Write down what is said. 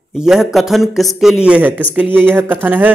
यह कथन किसके लिए है? किसके लिए यह कथन है?